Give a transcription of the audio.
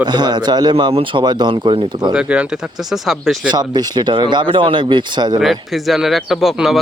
হ্যাঁ, চাইলে মামুন সবাই দহন করে নিতে পারবে। গ্যারান্টি থাকতেছে 26 লিটার। 26 লিটার। গাভীটা অনেক বিগ সাইজের। রেড ফ্রিজিয়ানের একটা বকনা।